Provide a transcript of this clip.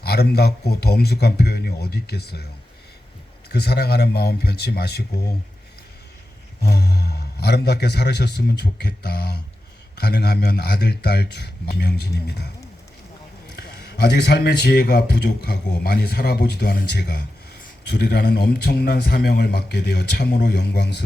아름답고 더 엄숙한 표현이 어디 있겠어요. 그 사랑하는 마음 변치 마시고 아름답게 살으셨으면 좋겠다. 가능하면 아들, 딸 김영진입니다. 아직 삶의 지혜가 부족하고 많이 살아보지도 않은 제가 주리라는 엄청난 사명을 맡게 되어 참으로 영광스러워.